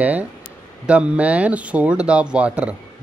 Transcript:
The man sold the water.